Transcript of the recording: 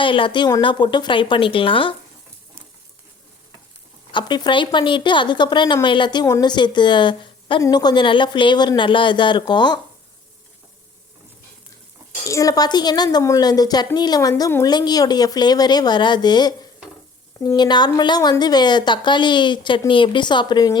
எல்லாத்தையும் ஒன்றா போட்டு ஃப்ரை பண்ணிக்கலாம். அப்படி ஃப்ரை பண்ணிவிட்டு அதுக்கப்புறம் நம்ம எல்லாத்தையும் ஒன்று சேர்த்து இன்னும் கொஞ்சம் நல்லா ஃப்ளேவர் நல்லா இதாக இருக்கும். இதில் பார்த்திங்கன்னா இந்த சட்னியில் வந்து முள்ளங்கியோடைய ஃப்ளேவரே வராது. நீங்கள் நார்மலாக வந்து தக்காளி சட்னி எப்படி சாப்பிடுவீங்களோ.